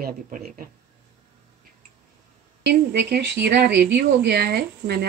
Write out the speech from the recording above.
भी पड़ेगा। देखें शीरा रेडी हो गया है। मैंने।